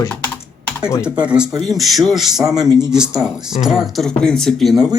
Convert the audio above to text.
Ой. Давайте тепер розповім, що ж саме мені дісталось. Трактор, в принципі, новий.